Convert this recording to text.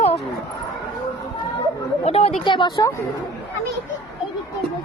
ওটা ওদিকটায় বসো। আমি।